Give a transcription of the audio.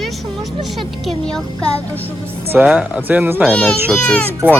Що можна ще таке м'яке, то що А це я не знаю навіть, що це.